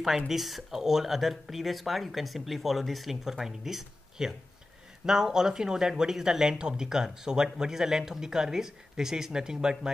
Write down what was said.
Find this all other previous part, you can simply follow this link for finding this here. Now all of you know that what is the length of the curve. So what is the length of the curve is, this is nothing but my